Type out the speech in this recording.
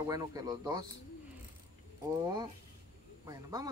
Bueno que los dos. O bueno, vamos.